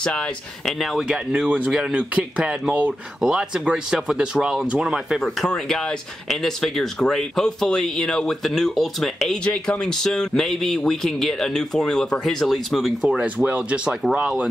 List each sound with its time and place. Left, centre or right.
0.0 s speech: centre
0.7 s speech: centre
5.2 s speech: centre
13.2 s speech: centre